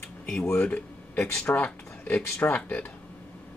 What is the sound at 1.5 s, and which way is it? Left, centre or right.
Speech, left.